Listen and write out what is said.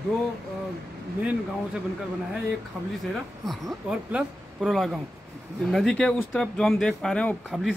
दो मेन गांवों से बनकर बना है, एक खाबली सेरा और प्लस पुरोला गांव। नदी के उस तरफ जो हम देख पा रहे हैं वो खाबली।